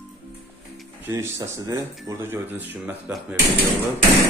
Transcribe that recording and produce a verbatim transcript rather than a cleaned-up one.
Giriş hissəsidir. Burada gördüyünüz kimi mətbəx mebeli yığılıb.